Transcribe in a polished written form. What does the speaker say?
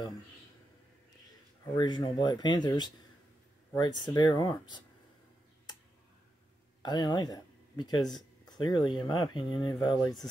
original Black Panthers' rights to bear arms. I didn't like that because clearly, in my opinion, it violates the